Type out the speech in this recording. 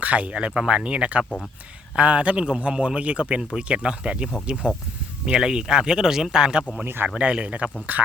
ไข่อะไรประมาณนี้นะครับผมถ้าเป็นกลุ่มฮอร์โมนเมื่อกี้ก็เป็นปุ๋ยเกล็ดเนาะ8 26 26 มีอะไรอีกเพลี้ยกระโดดสีน้ำตาลครับผมวันนี้ขาดไม่ได้เลยนะครับผมขาด